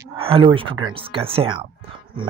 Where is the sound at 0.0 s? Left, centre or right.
Right.